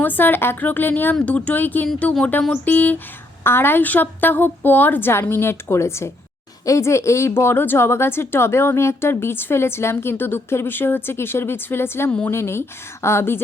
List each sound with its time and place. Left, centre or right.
0.0 s a woman's voice: left